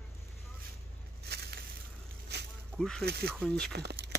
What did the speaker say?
Кушает тихонечко.